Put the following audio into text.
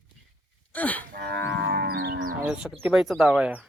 हा शक्तीबाईचा दावा आहे.